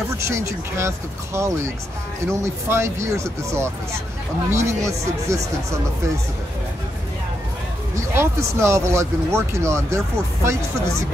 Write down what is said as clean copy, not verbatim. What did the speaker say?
Ever-changing cast of colleagues in only 5 years at this office, a meaningless existence on the face of it. The office novel I've been working on therefore fights for the